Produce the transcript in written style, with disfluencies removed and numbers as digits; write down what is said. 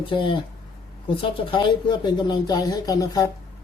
แชร์ กด Subscribe เพื่อเป็นกำลังใจให้กันนะครับ